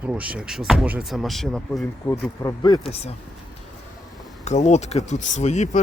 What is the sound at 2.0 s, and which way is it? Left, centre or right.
Speech, centre.